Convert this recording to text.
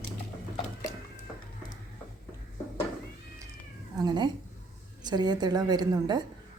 അങ്ങനെ ചെറിയ തിള വരുന്നുണ്ട്.